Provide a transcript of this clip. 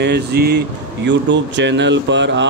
जी YouTube channel पर।